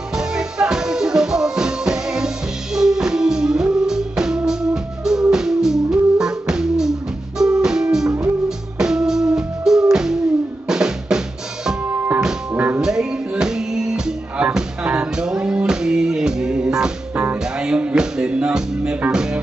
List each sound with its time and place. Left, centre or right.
0.1 s music: centre
10.7 s drum: centre
11.9 s music: right
12.8 s music: centre
17.1 s music: right
17.4 s music: centre